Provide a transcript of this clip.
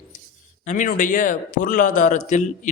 நம்மினுடைய பொருளாதாரத்தில்.